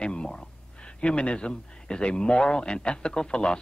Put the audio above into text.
Immoral. Humanism is a moral and ethical philosophy.